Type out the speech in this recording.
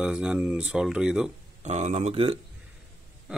ഞാൻ സോൾഡർ ചെയ്തു. നമുക്ക്.